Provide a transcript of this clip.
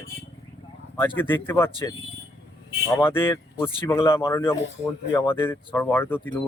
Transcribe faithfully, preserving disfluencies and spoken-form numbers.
আজকে দেখতে পাচ্ছেন, আমাদের পশ্চিমবাংলার মাননীয় মুখ্যমন্ত্রী, আমাদের সর্বভারতীয় তৃণমূল।